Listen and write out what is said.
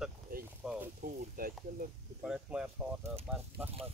ទឹកអី ធូរតែជល បើអាត្មាថតបានខ្លះមក។